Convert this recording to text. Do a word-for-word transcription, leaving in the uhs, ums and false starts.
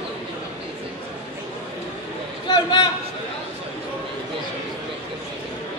Go, Matt!